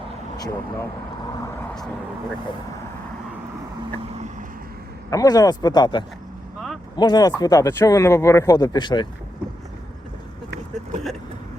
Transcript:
Чи одна. Пішли по переходу. А можна вас питати? А? Можна вас питати, чого ви не по переходу пішли?